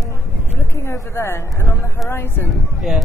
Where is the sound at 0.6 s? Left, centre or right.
Left.